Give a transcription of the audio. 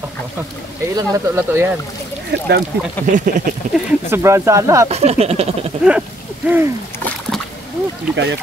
Eh, ilang lato-lato yan? Dami. Sobrang sa alat. Hindi kaya.